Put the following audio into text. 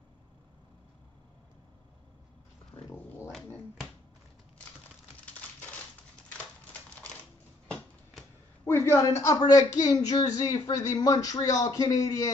Kari Lehtonen. We've got an Upper Deck game jersey for the Montreal Canadiens.